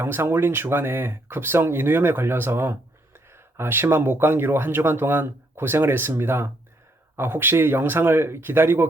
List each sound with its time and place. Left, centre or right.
0.0 s speech: right